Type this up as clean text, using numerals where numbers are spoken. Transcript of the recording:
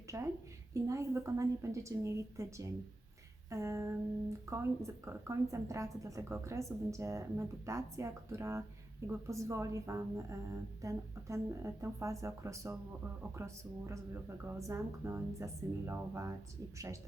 I na ich wykonanie będziecie mieli tydzień. Końcem pracy dla tego okresu będzie medytacja, która jakby pozwoli Wam tę fazę okresu rozwojowego zamknąć, zasymilować i przejść do